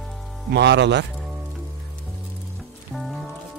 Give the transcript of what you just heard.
Mağaralar.